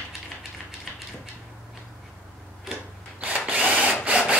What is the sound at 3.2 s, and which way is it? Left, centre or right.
Drill, right.